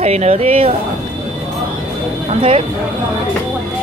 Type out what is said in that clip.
Thầy nữa thì ăn thế.